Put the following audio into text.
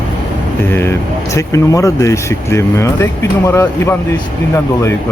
Tek bir numara değişikliği mi? Tek bir numara IBAN değişikliğinden dolayı.